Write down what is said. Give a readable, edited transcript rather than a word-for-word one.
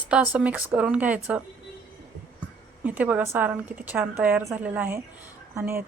मस्त असं मिक्स करून घ्यायचं. इथे बघा, सारण किती छान तयार झालेलं आहे आणि.